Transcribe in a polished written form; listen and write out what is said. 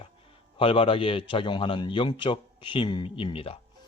활발하게 작용하는 영적 힘입니다.